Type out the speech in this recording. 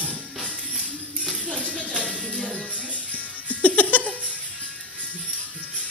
Şuradan çıkacağız bir yere.